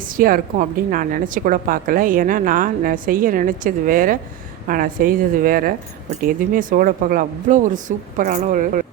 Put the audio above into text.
டேஸ்டியாக இருக்கும் அப்படின்னு நான் நினச்சி கூட பார்க்கல. ஏன்னா நான் செய்ய நினச்சது வேறு, ஆனால் செய்தது வேறு. பட் எதுவுமே சோடப்பகல. அவ்வளோ ஒரு சூப்பரான ஒரு.